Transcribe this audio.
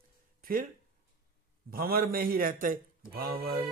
फिर भंवर में ही रहते, भंवर।